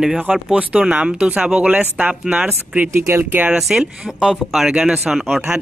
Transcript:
বান্ধৱীসকল, পষ্টটোৰ নামটো চাব গ'লে staff nurse critical care আছিল। অফ অৰ্গেনাইজেশ্যন অৰ্থাৎ।